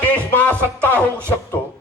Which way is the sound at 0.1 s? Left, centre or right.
Left.